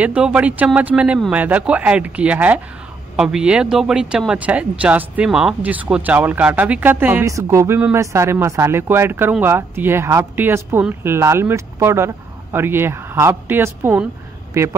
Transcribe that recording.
ये 2 बड़ी चम्मच मैंने मैदा को ऐड किया है। अब ये 2 बड़ी चम्मच है जस्ती माव, जिसको चावल का आटा भी कहते हैं। अब इस गोभी में मैं सारे मसाले को ऐड करूंगा। तो ये हाफ टी स्पून लाल मिर्च पाउडर और ये half tea spoon pepper.